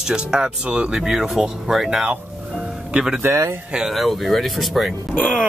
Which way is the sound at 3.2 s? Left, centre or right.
Right.